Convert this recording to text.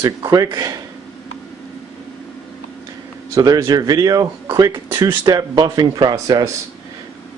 It's a quick, so there's your video, quick two-step buffing process.